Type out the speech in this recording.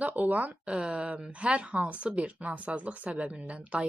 Olan hər hansı bir nasazlıq səbəbindən.